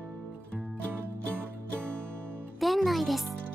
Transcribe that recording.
店内です。